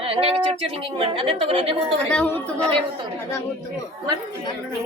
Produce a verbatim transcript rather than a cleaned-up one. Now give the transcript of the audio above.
ಹಂಗೆ ಚುರ್ ಚುರ್ ಹಿಂಗೆ ಹಿಂಗ್ ಮಾಡಿ. ಅದೇ ತಗೋರಿ, ಅದೇ ಹೂ ತಗೋರಿ, ಅದೇ ಹೂ ತಗೋರಿ. ಮತ್ತ್.